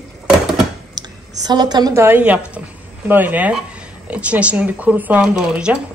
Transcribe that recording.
Salatamı daha iyi yaptım. Böyle. İçine şimdi bir kuru soğan doğrayacağım.